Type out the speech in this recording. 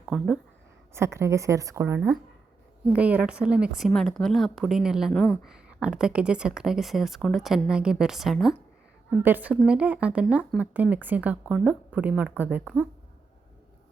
ಹಾಕ್ಕೊಂಡು ಸಕ್ಕರೆಗೆ ಸೇರಿಸ್ಕೊಳ್ಳೋಣ. ಈಗ ಎರಡು ಸಲ ಮಿಕ್ಸಿ ಮಾಡಿದ್ವಲ್ಲ, ಆ ಪುಡಿನೆಲ್ಲನೂ ಅರ್ಧ ಕೆಜಿ ಸಕ್ಕರೆಗೆ ಸೇರಿಸ್ಕೊಂಡು ಚೆನ್ನಾಗಿ ಬೆರೆಸೋಣ. ಬೆರೆಸಿದ್ಮೇಲೆ ಅದನ್ನು ಮತ್ತೆ ಮಿಕ್ಸಿಗೆ ಹಾಕ್ಕೊಂಡು ಪುಡಿ ಮಾಡ್ಕೋಬೇಕು.